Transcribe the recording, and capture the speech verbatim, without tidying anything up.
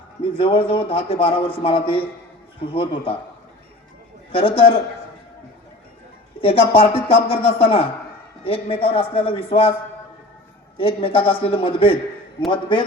मी जवळजवळ दहा ते बारा वर्ष मला ते होत होता. खरं तर एका पार्टीत काम करत असताना एकमेकावर असलेला विश्वास, एकमेकात असलेले मतभेद मतभेद.